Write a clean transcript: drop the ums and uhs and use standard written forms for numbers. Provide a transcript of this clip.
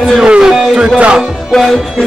YouTube, Twitter.